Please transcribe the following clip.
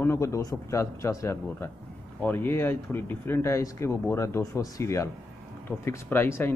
दोनों को 250-50 रियाल बोल रहा है। और ये है थोड़ी डिफरेंट है इसके, वो बोल रहा है 280 रियाल। तो फिक्स प्राइस है।